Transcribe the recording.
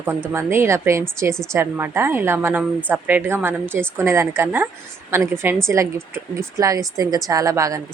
కొంతమంది ఇలా ఫ్రేమ్స్ చేసి ఇచ్చారనమాట. ఇలా మనం సపరేట్గా మనం చేసుకునే దానికన్నా మనకి ఫ్రెండ్స్ ఇలా గిఫ్ట్ లాగా ఇస్తే ఇంకా చాలా బాగా అనిపిస్తుంది.